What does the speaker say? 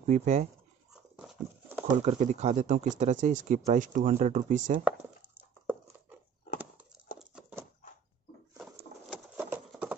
है, खोल करके दिखा देता हूँ किस तरह से। इसकी प्राइस 200 रुपीज़ है।